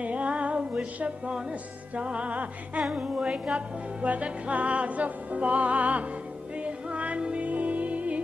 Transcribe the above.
I wish upon a star and wake up where the clouds are far behind me.